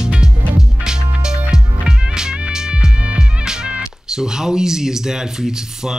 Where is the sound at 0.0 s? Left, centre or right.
Centre.